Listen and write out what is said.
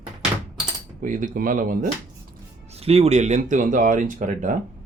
இப்போ இதுக்கு மேலே வந்து ஸ்லீவுடைய லென்த்து வந்து 6 இன்ச் கரெக்டாக.